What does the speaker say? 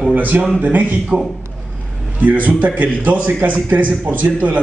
Población de México, y resulta que el 12, casi 13% de las